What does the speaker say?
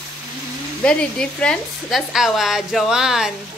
Very different. That's our Joanne.